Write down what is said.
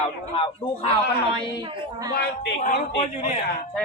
ดูข่าวกันหน่อย ว่าเด็ก ทุกคนอยู่เนี่ย